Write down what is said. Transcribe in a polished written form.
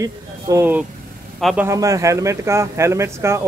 तो अब हम हेलमेट्स का।